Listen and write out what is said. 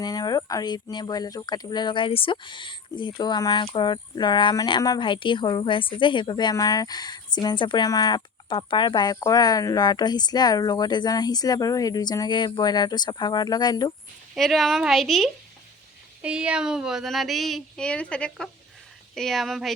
নাই বাৰু। আৰু এইপিনে ব্ৰইলাৰটো কাটিবলৈ লগাই দিছোঁ, যিহেতু আমাৰ ঘৰত ল'ৰা মানে আমাৰ ভাইটি সৰু হৈ আছে যে, সেইবাবে আমাৰ চিমেণ্ট চাপৰি আমাৰ পাপাৰ বায়েকৰ ল'ৰাটো আহিছিলে আৰু লগত এজন আহিছিলে বাৰু, সেই দুইজনকে ব্ৰইলাৰটো চফা কৰাত লগাই দিলোঁ। এইটো আমাৰ ভাইটি, এইয়া মোৰ বৰজনা দেই, এই চাই দিয়ক, এয়া আমাৰ ভাইটি।